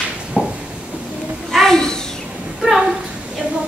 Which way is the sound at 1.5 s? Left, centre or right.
Centre.